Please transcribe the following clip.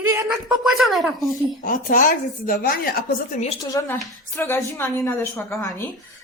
Jednak popłacone rachunki. A tak, zdecydowanie. A poza tym jeszcze żadna sroga zima nie nadeszła, kochani.